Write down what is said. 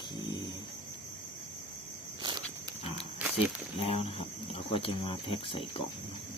เสร็จแล้วนะครับ เราก็จะมาแพ็คใส่กล่อง